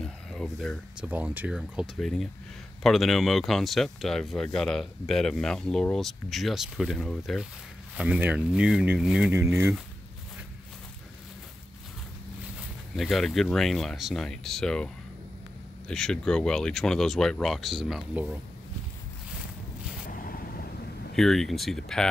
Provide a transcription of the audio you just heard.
Over there, it's a volunteer. I'm cultivating it. Part of the NoMow concept, I've got a bed of mountain laurels just put in over there. I mean, they are new, new, new, new, new. And they got a good rain last night, so they should grow well. Each one of those white rocks is a mountain laurel. Here you can see the path.